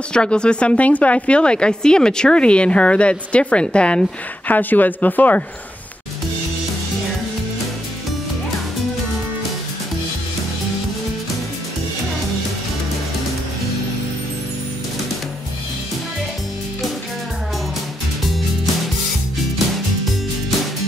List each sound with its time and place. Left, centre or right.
0.1 s a woman's voice: centre
4.5 s speech: left